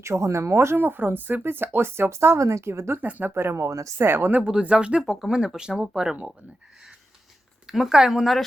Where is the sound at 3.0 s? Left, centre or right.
Right.